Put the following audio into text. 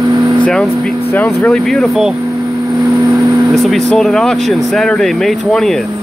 Sounds really beautiful. This will be sold at auction Saturday, May 20th.